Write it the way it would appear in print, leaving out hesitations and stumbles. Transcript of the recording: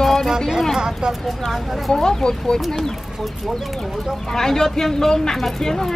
នេះទៀតណា អត់ទាន់ពុះឡើងទេ ពុះព្រួយព្រួយហ្នឹង ព្រួយព្រួយហ្នឹងរួចទៅ ហើយយកធៀងដូងដាក់មកធៀង។